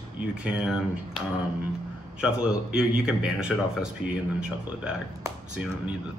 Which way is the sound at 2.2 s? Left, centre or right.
Centre.